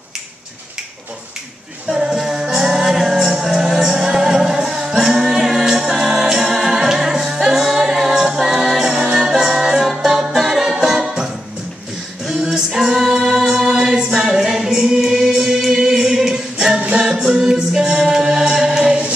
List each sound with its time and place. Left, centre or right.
1.9 s music: centre
12.5 s music: centre
13.3 s a capella: centre
16.7 s music: right
17.0 s music: centre